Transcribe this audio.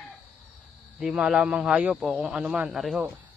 Di malamang hayop o kung ano man, ari ho.